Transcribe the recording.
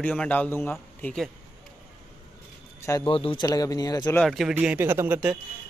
Video मैं डाल दूंगा, ठीक है। शायद बहुत दूर चलेगा भी नहीं आएगा। चलो आज के वीडियो यहीं पे ख़त्म करते हैं।